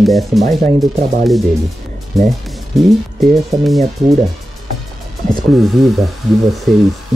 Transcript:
Engrandece mais ainda o trabalho dele, né? E ter essa miniatura exclusiva de vocês.